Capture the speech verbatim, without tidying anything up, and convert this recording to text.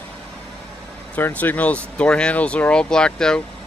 Turn signals, door handles are all blacked out.